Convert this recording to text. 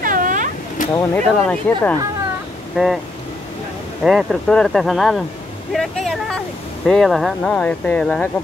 Está bonita la lanchita. Sí. Es estructura artesanal. ¿Será que ya las hacen? Sí, las ha